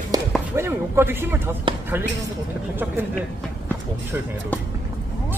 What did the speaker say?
왜냐면 여기까지 힘을 다 달리기 선수가 어떻게 도착했는데 멈춰요, 걔네들.